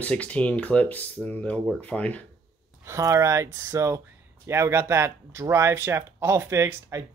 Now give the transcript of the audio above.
16 clips and they'll work fine. All right, so yeah, we got that drive shaft all fixed. I